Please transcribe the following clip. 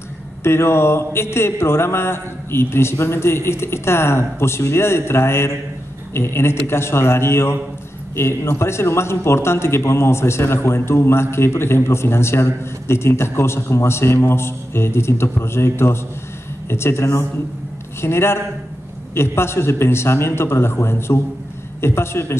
Pero este programa y principalmente esta posibilidad de traer, en este caso a Darío, nos parece lo más importante que podemos ofrecer a la juventud, más que, por ejemplo, financiar distintas cosas como hacemos, distintos proyectos, etcétera, ¿no? Generar espacios de pensamiento para la juventud, espacios de